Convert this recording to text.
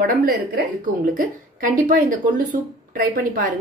உடம்புல இருக்கிற இருக்கு உங்களுக்கு. கண்டிப்பா இந்த கொள்ளு சூப் ட்ரை பண்ணி பாருங்க.